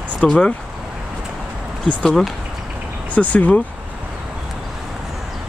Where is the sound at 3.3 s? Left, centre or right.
Left.